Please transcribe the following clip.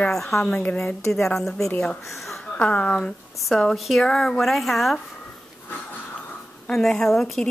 Out how am I going to do that on the video. So here are what I have on the Hello Kitty.